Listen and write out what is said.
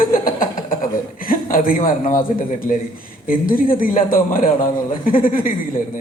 അതെ, അത് ഈ മരണമാസിന്റെ സെറ്റിലായിരിക്കും. എന്തൊരു ഗതിയില്ലാത്തവന്മാരാടാന്നുള്ള രീതിയിലായിരുന്നു.